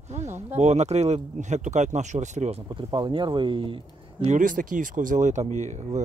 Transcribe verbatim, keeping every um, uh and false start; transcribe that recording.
Ну, ну, да. Бо накрили, як то кажуть, нас вчора серйозно, потріпали нерви, і, і юриста київського взяли там, і в.